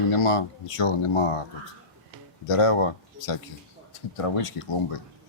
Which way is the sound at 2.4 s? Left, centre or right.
Left.